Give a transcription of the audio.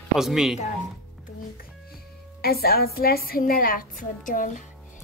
Az mi? Tartunk. Ez az lesz, hogy ne látszódjon.